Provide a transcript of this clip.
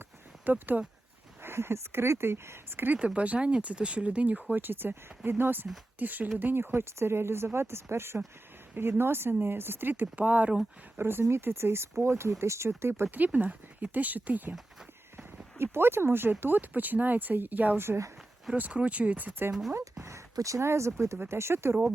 Тобто скрите бажання — це те, що людині хочеться відносин, те, що людині хочеться реалізувати спершу відносини, зустріти пару, розуміти цей спокій, те, що ти потрібна, і те, що ти є. І потім уже тут починається, я вже розкручується цей момент, починаю запитувати, а що ти робиш?